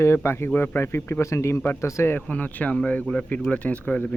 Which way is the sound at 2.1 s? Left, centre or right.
Left.